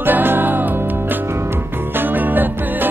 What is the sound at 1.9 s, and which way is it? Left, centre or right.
Music, right.